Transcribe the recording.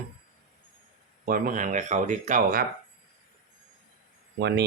งวดเมื่อหันกับเขาที่ 9 ครับ งวดนี้